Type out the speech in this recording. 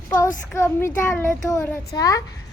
पाऊस कमी झाला थोडासा.